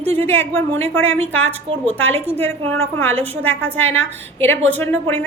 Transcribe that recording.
কিন্তু যদি একবার মনে করে আমি কাজ করব, তাহলে কিন্তু এর কোনো রকম আলস্য দেখা যায় না। এরা প্রচণ্ড পরিমাণে।